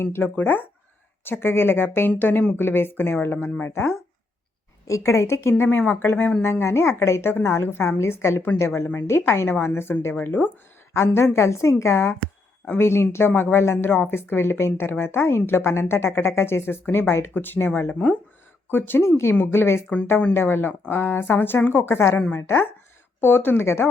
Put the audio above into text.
ఇంట్లో కూడా చక్కగా ఇలాగా పెయింట్తోనే ముగ్గులు వేసుకునేవాళ్ళం అనమాట. ఇక్కడైతే కింద మేము ఒక్కళ్ళమే ఉన్నాం, కానీ అక్కడైతే ఒక 4 ఫ్యామిలీస్ కలిపి ఉండేవాళ్ళమండి. పైన వానర్స్ ఉండేవాళ్ళు. అందరం కలిసి ఇంకా వీళ్ళ ఇంట్లో మగవాళ్ళందరూ ఆఫీస్కి వెళ్ళిపోయిన తర్వాత ఇంట్లో పనంతా టకటకా చేసేసుకుని బయట కూర్చునే వాళ్ళము. కూర్చుని ఇంక ఈ ముగ్గులు వేసుకుంటూ ఉండేవాళ్ళం. సంవత్సరానికి ఒక్కసారి అనమాట. పోతుంది కదా.